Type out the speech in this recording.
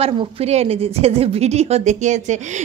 মুখ ফিরিয়ে এনে দিচ্ছে যে ভিডিও দেখিয়েছে।